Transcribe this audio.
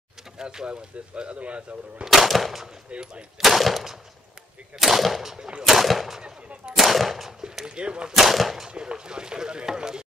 That's why I went this way. Otherwise, I would have went this way. Patient. You get one.